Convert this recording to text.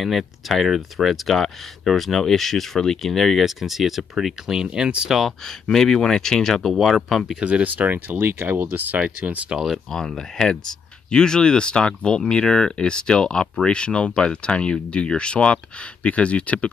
It, the tighter the threads got. There was no issues for leaking there. You guys can see it's a pretty clean install. Maybe when I change out the water pump, because it is starting to leak, I will decide to install it on the heads. Usually the stock voltmeter is still operational by the time you do your swap, because you typically